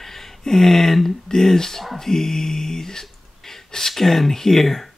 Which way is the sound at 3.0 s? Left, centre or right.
Centre.